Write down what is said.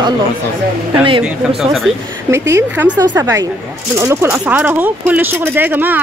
الله. تمام. 275. 275. بنقول لكم الأسعار اهو، كل الشغل ده يا جماعة.